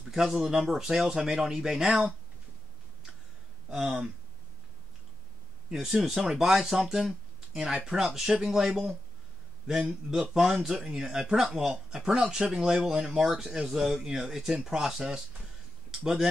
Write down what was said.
Because of the number of sales I made on eBay now, you know, as soon as somebody buys something and I print out the shipping label, then the funds, you know, I print out the shipping label and it marks as though, you know, it's in process. But then